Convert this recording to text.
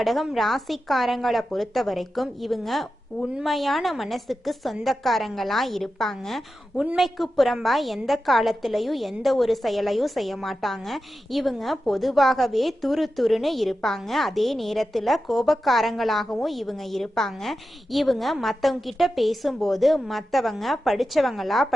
கடகம் ராசிக்காரங்களை பொறுத்த வரைக்கும் இவங்க உண்மையான மனசுக்கு சொந்தக்காரங்களா இருப்பாங்க. உண்மைக்கு புறம்பா எந்த காலத்திலையும் எந்த ஒரு செயலையும் செய்ய மாட்டாங்க. இவங்க பொதுவாகவே துரு துருன்னு இருப்பாங்க. அதே நேரத்தில் கோபக்காரங்களாகவும் இவங்க இருப்பாங்க. இவங்க மற்றவங்க கிட்ட பேசும்போது மற்றவங்க படித்தவங்களா